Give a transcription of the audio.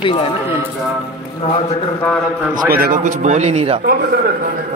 इसको देखो कुछ बोल ही नहीं रहा।